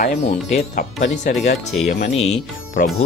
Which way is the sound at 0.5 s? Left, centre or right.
Left.